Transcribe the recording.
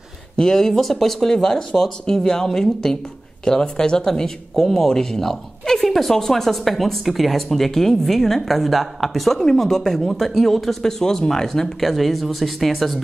E aí você pode escolher várias fotos e enviar ao mesmo tempo, que ela vai ficar exatamente como a original. Enfim, pessoal, são essas perguntas que eu queria responder aqui em vídeo, né? Para ajudar a pessoa que me mandou a pergunta e outras pessoas mais, né? Porque às vezes vocês têm essas